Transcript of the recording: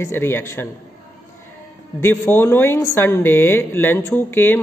His reaction. The following Sunday, Lencho came